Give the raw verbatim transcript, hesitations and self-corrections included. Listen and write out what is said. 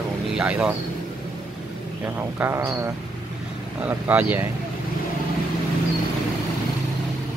Còn như vậy thôi, chứ không có nó là co dạng.